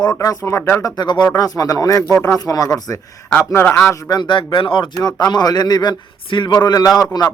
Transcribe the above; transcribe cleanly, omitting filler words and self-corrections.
বড় ট্রান্সফরমার, ডেল্টার থেকে বড় ট্রান্সফরমার দেন, অনেক বড় ট্রান্সফরমার করছে। আপনারা আসবেন, দেখবেন, অরিজিনাল তামা হলে নিবেন, সিলভার হলে নেওয়ার কোনো।